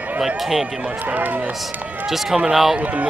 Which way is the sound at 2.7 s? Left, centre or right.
Right.